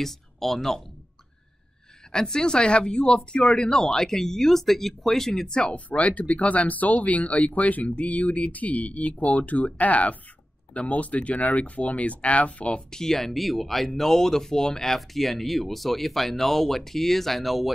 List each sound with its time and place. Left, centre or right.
0.0 s speech: centre
2.1 s speech: centre
5.9 s speech: left
13.0 s speech: centre